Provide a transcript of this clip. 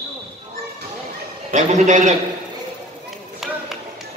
Bagus.